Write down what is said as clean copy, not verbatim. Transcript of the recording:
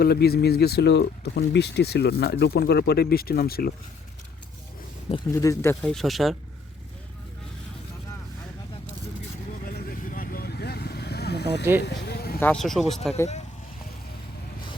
বীজ মিস গেছিলো, তখন বৃষ্টি ছিল না, রোপণ করার পরে বৃষ্টি নামছিল। দেখেন যদি দেখাই শশার মোটামুটি গাছও সবুজ থাকে।